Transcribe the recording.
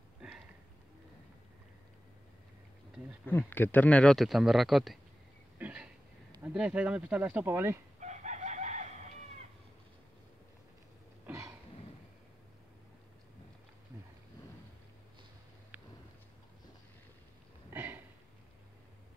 Qué ternerote tan berracote. Andrés, tráigame prestar la estopa, ¿vale?